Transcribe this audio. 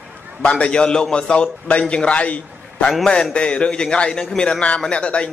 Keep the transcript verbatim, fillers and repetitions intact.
បានតែយកលោកមកសោតដេញចង្រៃទាំងមែនទេរឿងចង្រៃនឹងគ្មាននរណាម្នាក់ទៅដេញ។